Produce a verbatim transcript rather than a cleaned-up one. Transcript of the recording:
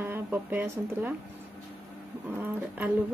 पपेया संतुला और आलू।